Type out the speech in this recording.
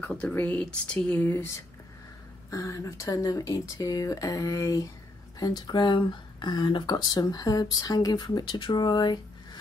Called the reeds to use, and I've turned them into a pentagram, and I've got some herbs hanging from it to dry.